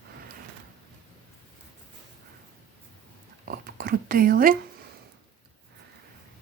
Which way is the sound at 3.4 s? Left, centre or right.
Right.